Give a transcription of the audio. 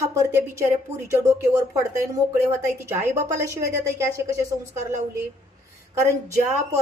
खापर त्या बिचाऱ्या पुरीच्या डोक्यावर फोडताय आणि मोकळे होताय, तिच्या आईबापाला शिवाय देताय की असे कसे संस्कार लावले. कारण ज्या